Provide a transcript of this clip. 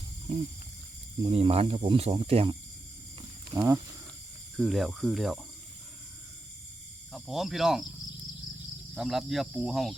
มื้อนี้หมานครับผมสองแต้ม อ่ะ คือแล้วคือแล้ว ครับผมพี่น้อง สำหรับเหยื่อปูเฮา